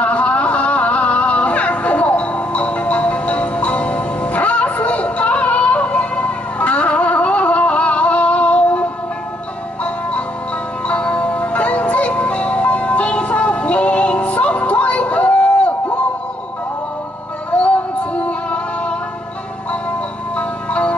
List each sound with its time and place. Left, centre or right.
0.0 s a sound: left
10.9 s music: left
17.5 s music: left
20.3 s music: left